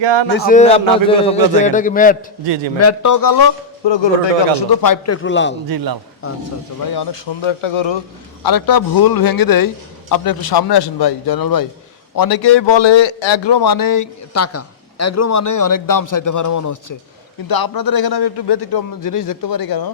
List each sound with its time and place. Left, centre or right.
0.0 s speech: right
0.3 s a man's voice: centre
2.7 s a man's voice: left
3.8 s a man's voice: left; by 5.5 s centre
5.6 s a man's voice: right
6.2 s speech: left
6.9 s a man's voice: left
8.4 s a man's voice: left